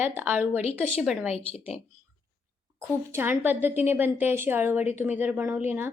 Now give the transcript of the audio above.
आळूवडी कशी बनवायची ते. खूप छान पद्धतीने बनते अशी आळूवडी तुम्ही जर बनवली ना.